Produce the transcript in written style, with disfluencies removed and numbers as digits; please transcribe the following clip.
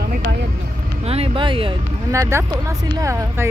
May bayad no? Nanay bayad. Nadato na sila kay.